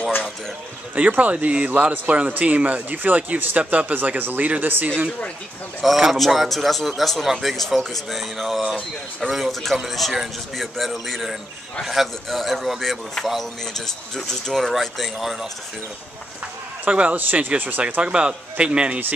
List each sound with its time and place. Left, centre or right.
0.9 s a man's voice: right
5.8 s a man's voice: centre
13.7 s a man's voice: centre
16.8 s a man's voice: right
18.0 s a man's voice: right